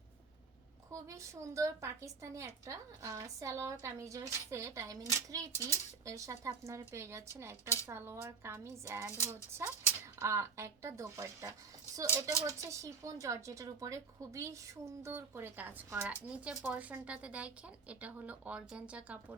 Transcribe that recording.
খুবই সুন্দর পাকিস্তানি একটা সালোয়ার কামিজের set, I mean three piece. এর সাথে আপনারা পেয়ে যাচ্ছেন একটা সালোয়ার কামিজ অ্যান্ড হচ্ছে একটা দোপাট্টা। সো এটা হচ্ছে শিফন জর্জেটের উপরে খুবই সুন্দর করে কাজ করা। নিচের পোর্শনটাতে দেখেন, এটা হলো অর্গ্যানজা কাপড়।